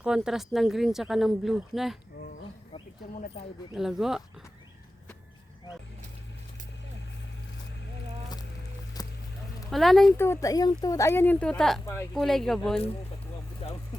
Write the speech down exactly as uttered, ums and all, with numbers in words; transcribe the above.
Contrast ng green tsaka ng blue na. Oo. Pa-picture muna tayo dito. Nalago. Wala na yung tuta, yung tuta. Ayan yung tuta. Kulay gabon.